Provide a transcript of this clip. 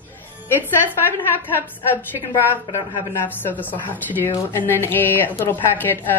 It says 5.5 cups of chicken broth, but I don't have enough, so this will have to do. And then a little packet